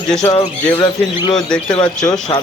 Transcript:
যেসব জেব্রা ফিঞ্চগুলো দেখতে পাচ্ছ।